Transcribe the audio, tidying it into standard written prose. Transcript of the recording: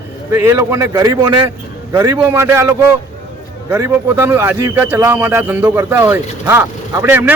તો એ લોકોને ગરીબો માટે આ લોકો ગરીબો પોતાનું આજીવિકા ચલાવવા માટે આ ધંધો કરતા હોય. હા, આપણે એમને.